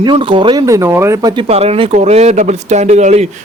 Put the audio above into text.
ഇനിയുണ്ട് കുറേ ഉണ്ട് നോറയെ പറ്റി പറയണേ, കുറേ ഡബിൾ സ്റ്റാൻഡ് കളി.